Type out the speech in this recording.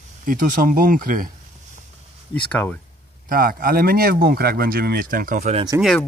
I tu są bunkry. I skały. Tak, ale my nie w bunkrach będziemy mieć tę konferencję. Nie w